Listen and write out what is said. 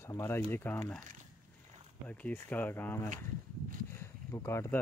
हमारा ये काम है, बाकी इसका काम है वो काटता।